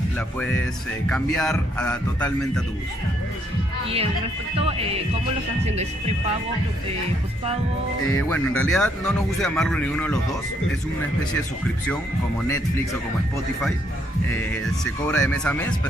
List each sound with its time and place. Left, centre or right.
1.0 s speech: centre
4.6 s speech: centre
8.1 s speech: centre
15.0 s speech: centre